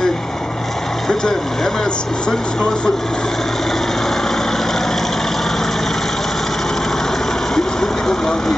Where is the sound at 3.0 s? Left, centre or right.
Centre.